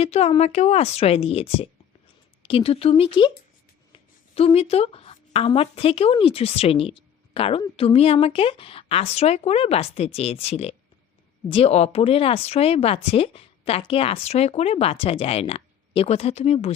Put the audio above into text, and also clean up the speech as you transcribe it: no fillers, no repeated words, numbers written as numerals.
তো আমাকেও আশ্রয় দিয়েছে, কিন্তু তুমি কি? তুমি তো আমার থেকেও নিচু শ্রেণীর, কারণ তুমি আমাকে আশ্রয় করে বাঁচতে চেয়েছিলে। যে অপরের আশ্রয়ে বাঁচে তাকে আশ্রয় করে বাঁচা যায় না, একথা তুমি।